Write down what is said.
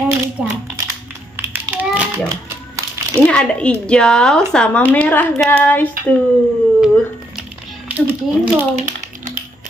Hijau. Hijau. Ini ada hijau sama merah guys tuh. Bingung.